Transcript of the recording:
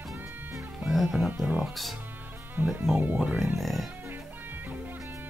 I open up the rocks and let more water in there.